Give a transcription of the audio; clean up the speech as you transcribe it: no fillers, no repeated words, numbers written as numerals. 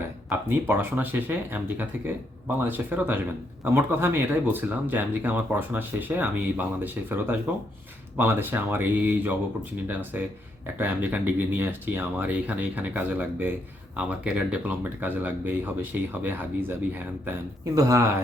আপনি পড়াশোনা শেষে আমেরিকা থেকে বাংলাদেশে ফেরত আসবেন। মোট কথা আমি এটাই বলছিলাম যে আমেরিকা আমার পড়াশোনা শেষে আমি বাংলাদেশে ফেরত আসবো। বাংলাদেশে আমার এই জব অপরচুনিটি আছে, একটা আমেরিকান ডিগ্রি নিয়ে আসছি, আমার এইখানে এইখানে কাজে লাগবে, আমার ক্যারিয়ার ডেভেলপমেন্ট কাজে লাগবে, এই হবে সেই হবে, হাবি জাবি হ্যান ত্যান। কিন্তু হ্যাঁ,